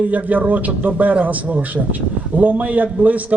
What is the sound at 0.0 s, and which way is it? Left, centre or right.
A man's voice, right.